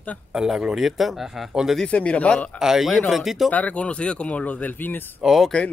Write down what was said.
A la glorieta. Ajá. Donde dice Miramar, ahí enfrentito. Está reconocido como Los Delfines. Oh, ok.